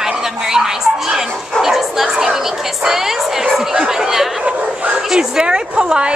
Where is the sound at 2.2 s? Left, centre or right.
Centre.